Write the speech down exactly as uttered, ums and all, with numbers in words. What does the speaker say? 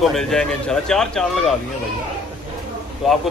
मिल जाएंगे इंशाल्लाह। चार चांद लगा दिए भैया। तो आपको।